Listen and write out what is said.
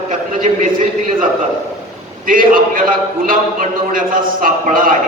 त्यातनं जे मेसेज दिले जातात ते आपल्याला गुलाम बनवण्याचा सापळा आहे.